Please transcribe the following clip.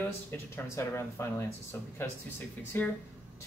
It determines how to round the final answer. So because 2 sig figs here,